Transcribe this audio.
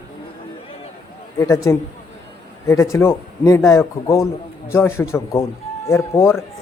এটা ছিল নির্ণায়ক গোল, জয়সূচক গোল। এরপর।